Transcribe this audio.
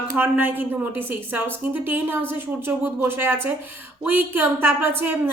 ঘর নয় কিন্তু মোটি 6 হাউস, কিন্তু 10 হাউসে সূর্য বুধ বসে আছে। তারপর আছে।